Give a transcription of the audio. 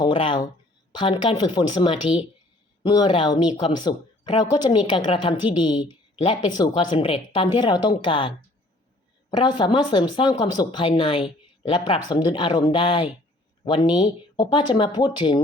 ของเรา ผ่านการฝึกฝนสมาธิ เมื่อเรามีความสุข เราก็จะมีการกระทำที่ดี และไปสู่ความสำเร็จตามที่เราต้องการ เราสามารถเสริมสร้างความสุขภายใน และปรับสมดุลอารมณ์ได้ วันนี้โอป้าจะมาพูดถึง